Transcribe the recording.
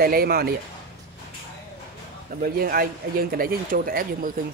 Tele មកនេះដើម្បីយើងឲ្យយើង connect យើងចូលទៅ app យើងមើលឃើញ។